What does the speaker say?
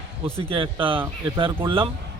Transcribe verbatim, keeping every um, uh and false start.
ওসিকে একটা এফআইআর করলাম।